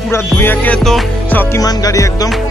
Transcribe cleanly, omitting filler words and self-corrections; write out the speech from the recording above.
পূৰা ধুনীয়াকৈ। তো চাওক কিমান গাড়ী একদম।